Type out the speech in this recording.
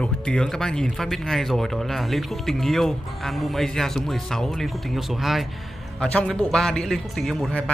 Nổi tiếng các bác nhìn phát biết ngay rồi, đó là Liên Khúc Tình Yêu, album Asia số 16, Liên Khúc Tình Yêu số 2. Ở trong cái bộ ba đĩa Liên Khúc Tình Yêu 1, 2, 3.